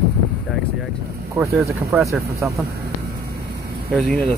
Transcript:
Yikes, yikes. Of course, there's a compressor from something. There's a unit of